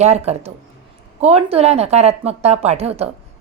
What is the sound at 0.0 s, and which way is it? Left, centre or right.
A woman's voice, right.